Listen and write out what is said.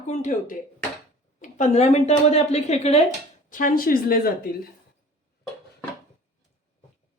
झाकून ठेवते. 15 मिनिटांमध्ये आपले खेकडे छान शिजले जातील.